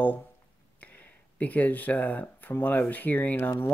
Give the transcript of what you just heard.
Because from what I was hearing on